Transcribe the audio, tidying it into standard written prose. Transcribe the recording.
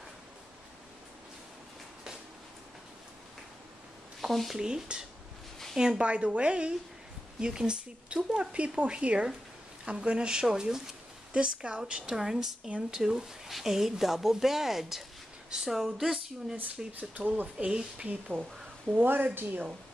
Complete. And by the way, you can sleep two more people here. I'm going to show you. This couch turns into a double bed. So this unit sleeps a total of 8 people. What a deal.